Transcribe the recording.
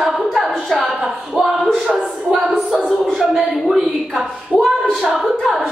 Utabishaka, wa musozi w'ubushomeri urika, wabishaka utabishaka.